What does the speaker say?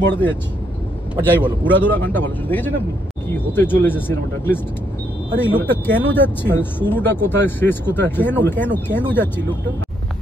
পড়াতে যাচ্ছি। আর যাই বলো, উড়াধুরা গানটা ভালো ছিল, দেখেছেন আপনি? কি হতে চলেছে সিনেমাটা অ্যাটলিস্ট? আরে এই লোকটা কেন যাচ্ছে? শুরুটা কোথায়, শেষ কোথায়, কেন কেন কেন যাচ্ছে লোকটা?